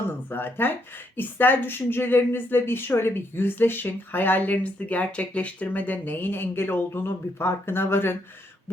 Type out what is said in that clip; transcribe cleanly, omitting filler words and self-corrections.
Zaten. İster düşüncelerinizle bir şöyle bir yüzleşin, hayallerinizi gerçekleştirmede neyin engel olduğunu bir farkına varın.